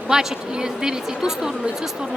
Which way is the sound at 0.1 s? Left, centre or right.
Centre.